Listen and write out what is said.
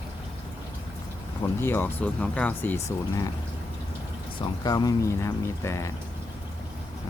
ผลที่ออก02940นะฮะ29ไม่มีนะครับ มีแต่